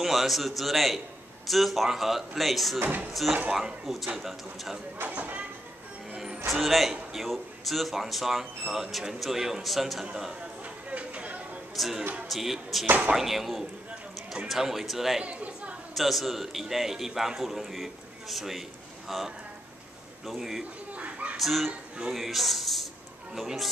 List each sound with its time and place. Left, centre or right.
0.0 s speech: centre
5.0 s speech: right
6.1 s music: centre
6.5 s speech: centre
10.6 s a sound: right
11.7 s speech: centre
12.0 s speech: right
12.3 s speech: centre
12.8 s speech: right
13.1 s speech: centre
15.2 s chatter: right
15.9 s speech: centre
20.9 s a sound: right
21.4 s speech: centre